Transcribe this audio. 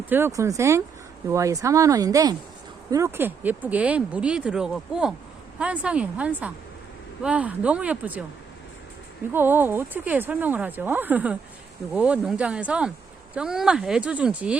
군생 요 아이 4만원인데 이렇게 예쁘게 물이 들어갔고 환상이에요, 환상. 와, 너무 예쁘죠? 이거 어떻게 설명을 하죠? 이거 농장에서 정말 애주중지.